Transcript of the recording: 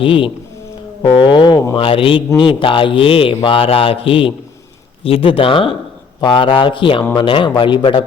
ஓம் அரிக்னி தாயே வாராகி. இதுதான் வாராகி அம்மனை வழிபட.